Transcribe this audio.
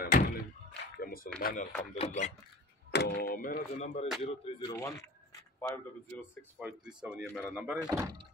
मान लें कि मुसलमान है अल्हम्दुलिल्लाह। तो मेरा जो नंबर है 0301 5006537, ये मेरा नंबर है।